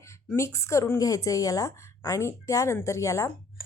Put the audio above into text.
Mix करून घ्यायचं आहे याला आणि त्यानंतर याला.